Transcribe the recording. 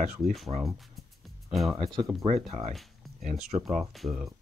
Actually from, I took a bread tie and stripped off the